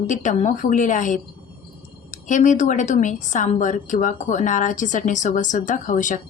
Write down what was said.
अगदी टम्म फुगलेले आहेत. हे मेदूवडे तुम्ही सांबर किंवा नारळाची चटणीसोबत सुद्धा खाऊ शकता.